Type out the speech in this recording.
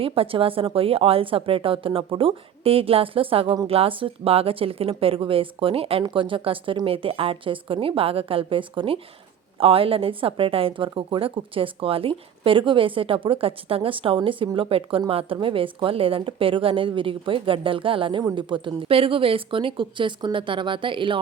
పచ్చివాసన పోయి oil separate అవుతున్నప్పుడు టీ గ్లాస్లో సగం గ్లాసు బాగా చిలికిన పెరుగు వేసుకొని అండ్ కొంచెం కస్తూరి మేతి యాడ్ చేసుకొని బాగా కలిపేసుకొని ఆయిల్ అనేది సపరేట్ అయ్యేంత వరకు కూడా కుక్ చేసుకోవాలి. పెరుగు వేసేటప్పుడు ఖచ్చితంగా స్టవ్ని సిమ్లో పెట్టుకొని మాత్రమే వేసుకోవాలి, లేదంటే పెరుగు అనేది విరిగిపోయి గడ్డలుగా అలానే ఉండిపోతుంది. పెరుగు వేసుకొని కుక్ చేసుకున్న తర్వాత ఇలా.